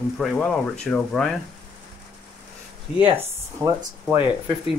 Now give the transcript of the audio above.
Done pretty well, old Richard O'Brien. Yes, let's play it. 15.